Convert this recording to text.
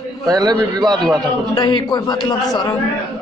पहले भी विवाद हुआ था कुछ? नहीं, कोई मतलब सर।